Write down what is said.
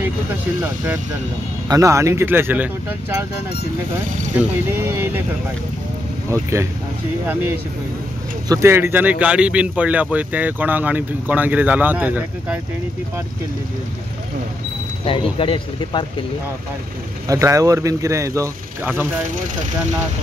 एकूच आशिल्लो ट्रॅप जाल्लो. ना, आनीक कितले आशिल्ले? टोटल 4 जाण आशिल्ले खंय, ते पयलीं येयले खंय भायर. ओके. आमी येयशे पयलीं. सो ते हेडीच्यान एक गाडी बीन पडल्या पळय, ते कोणाक आनी कोणाक कितें जालां ते? काय तेणी ती पार्क केल्ली. सायडीक गाडी आशिल्ली ती पार्क केल्ली. हा, पार्क केल्ली. ड्रायव्हर बीन कितें हेजो आसा? ड्रायव्हर सद्या ना.